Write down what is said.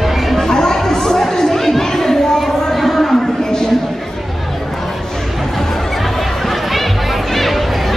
I like that Swift is making Panda do all the work for her mummification.